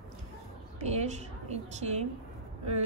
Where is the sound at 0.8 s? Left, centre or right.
Right.